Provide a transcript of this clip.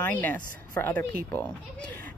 Kindness for other people.